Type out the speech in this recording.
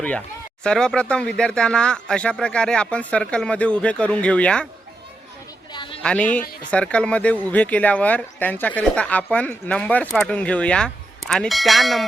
करूया. सर्वप्रथम विद्यार्थ्यांना अशा प्रकारे आपण सर्कलमध्ये उभे करून घेऊया आणि सर्कलमध्ये उभे केल्यावर त्यांच्याकरिता आपण नंबर्स वाटून घेऊया आणि त्या नंबर.